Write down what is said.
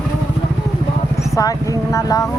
Saging na lang.